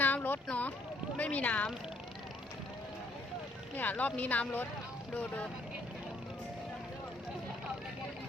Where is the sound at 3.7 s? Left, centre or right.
Left.